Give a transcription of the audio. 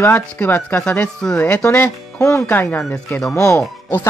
は、ちくばつかさです。今回なんですけども、お